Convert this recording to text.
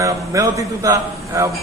মেয়তি তুতা।